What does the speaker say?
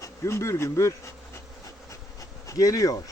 Gümbür gümbür geliyor.